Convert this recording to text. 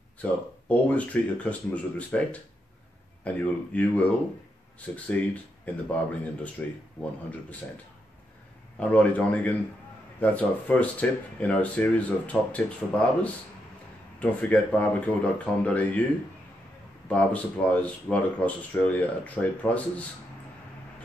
So always treat your customers with respect, and you will succeed in the barbering industry 100%. I'm Roddy Donegan. That's our first tip in our series of top tips for barbers. Don't forget barberco.com.au, barber supplies right across Australia at trade prices.